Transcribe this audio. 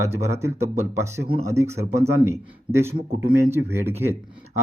राज्यभरातील तब्बल 500हून अधिक सरपंचांनी देशमुख कुटुंबियांची भेट घेत.